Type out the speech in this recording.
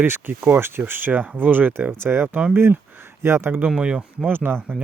Трішки коштів ще вложити в цей автомобіль. Я так думаю, можна на